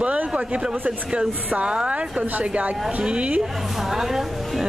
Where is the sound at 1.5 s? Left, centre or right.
Right.